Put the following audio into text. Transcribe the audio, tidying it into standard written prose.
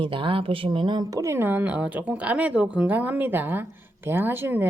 보시면은 뿌리는 조금 까매도 건강합니다. 배양하시는.